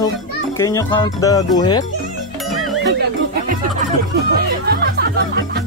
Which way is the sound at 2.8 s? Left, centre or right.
Right.